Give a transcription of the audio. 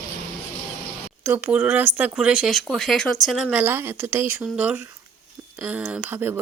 তো পুরো রাস্তা ঘুরে শেষ হচ্ছে না মেলা, এতটাই সুন্দর ভাবে।